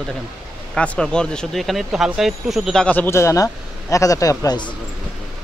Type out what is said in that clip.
দেখেন কাজ করা গর্জে, শুধু এখানে একটু হালকা একটু শুধু দাগ আছে, বোঝা যায় না। 1000 টাকা প্রাইস।